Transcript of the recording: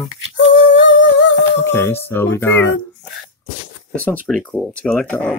Okay, so we got... This one's pretty cool too. I like the art.